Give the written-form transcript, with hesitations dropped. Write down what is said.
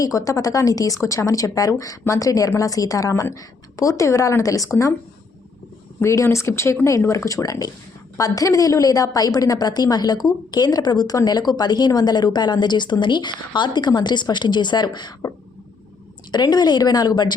ఈ కొత్త పథకాన్ని తీసుకొచ్చామని చెప్పారు మంత్రి నిర్మలా సీతారామన్. పూర్తి వివరాలను తెలుసుకుందాం. వీడియోని స్కిప్ చేయకుండా ఎండ్ వరకు చూడండి. 18 ఏళ్లు లేదా పైబడిన ప్రతి మహిళకు కేంద్ర ప్రభుత్వం నెలకు 1500 రూపాయలు అందజేస్తుందని ఆర్థిక మంత్రి స్పష్టం చేశారు. 2024 బడ్జెట్.